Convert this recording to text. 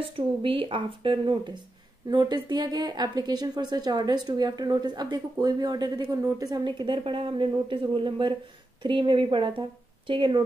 To be after notice, notice दिया गया है, application for such orders to be after notice. अब देखो कोई भी ऑर्डर है, देखो नोटिस हमने किधर पढ़ा, हमने notice rule number 3 में भी पढ़ा था, ठीक है।